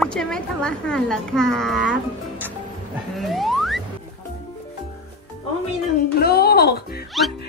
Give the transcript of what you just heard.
ช่วยแม่ทำอาหารเหรอครับ โอ้มีหนึ่งลูก